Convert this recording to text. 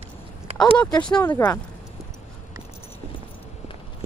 Oh, look, there's snow on the ground.